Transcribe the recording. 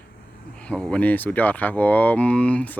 โอ้วันนี้สุดยอดครับผม